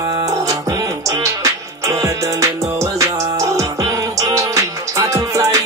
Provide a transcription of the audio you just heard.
Wetter than the Noah's Ark. I can fly.